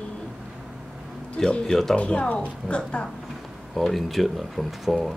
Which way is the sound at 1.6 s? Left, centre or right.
Centre.